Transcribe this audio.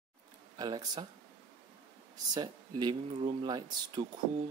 Alexa, set living room lights to cool.